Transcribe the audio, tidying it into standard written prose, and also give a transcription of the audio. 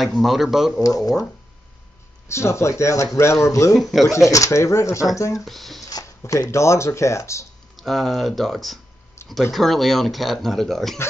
Like motorboat or? Stuff like that, like red or blue, which is your favorite or something. Okay, dogs or cats? Dogs. But currently own a cat, not a dog.